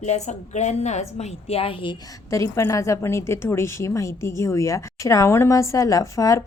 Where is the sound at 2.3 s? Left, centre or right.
Left.